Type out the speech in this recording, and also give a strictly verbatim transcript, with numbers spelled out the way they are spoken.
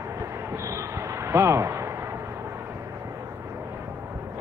Foul.